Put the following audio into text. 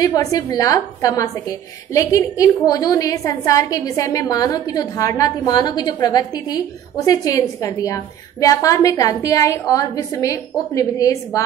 सिर्फ और सिर्फ लाभ कमा सके। लेकिन इन खोजों ने संसार के विषय में मानव की जो धारणा थी, मानव की जो प्रवृत्ति थी, उसे चेंज कर दिया। व्यापार में क्रांति आई और विश्व में उपनिवेशवाद।